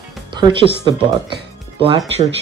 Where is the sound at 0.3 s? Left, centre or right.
Centre.